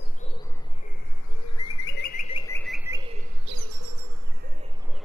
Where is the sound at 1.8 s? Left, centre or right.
Left.